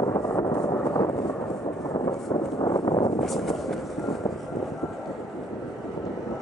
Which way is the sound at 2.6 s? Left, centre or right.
Left.